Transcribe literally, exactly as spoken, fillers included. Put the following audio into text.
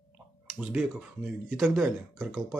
Узбеков на юге и так далее, каракалпаков.